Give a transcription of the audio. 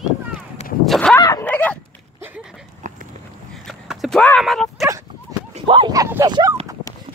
Surprise, nigga! Surprise, motherfucker! Boy, you got to shoot!